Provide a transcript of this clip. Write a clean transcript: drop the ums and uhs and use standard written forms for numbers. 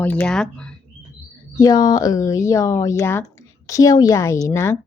ยักษ์ ยอเอ๋ยยอยักษ์ เขี้ยวใหญ่นัก